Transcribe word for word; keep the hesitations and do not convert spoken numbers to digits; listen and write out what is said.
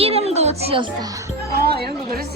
이름도 지었어. 아, 이런 거 그릴 수.